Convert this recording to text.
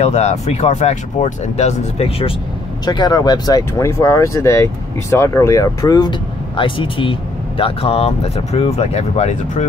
Free Carfax reports and dozens of pictures. Check out our website 24 hours a day. You saw it earlier, approvedict.com. That's approved, like everybody's approved.